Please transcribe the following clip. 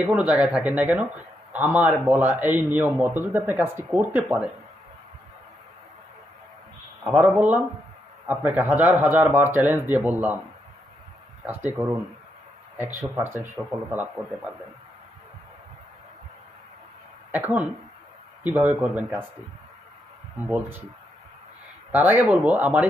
কোনো জায়গায় থাকেন না কেন, আমার বলা এই নিয়ম মতো যদি আপনি কাজটি করতে পারেন, আবারও বললাম, আপনাকে হাজার হাজার বার চ্যালেঞ্জ দিয়ে বললাম, কাজটি করুন, 100% সফলতা লাভ করতে পারবেন। এখন কিভাবে করবেন কাজটি বলছি, তার আগে বলবো আমার।